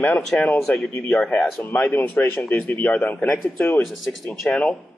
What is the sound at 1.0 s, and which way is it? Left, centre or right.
Speech, left.